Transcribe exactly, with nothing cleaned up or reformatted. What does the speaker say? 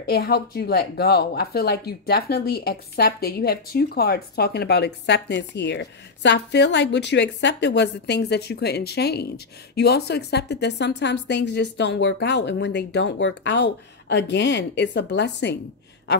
It helped you let go. I feel like you definitely accepted. You have two cards talking about acceptance here. So I feel like what you accepted was the things that you couldn't change. You also accepted that sometimes things just don't work out. And when they don't work out, again, it's a blessing. All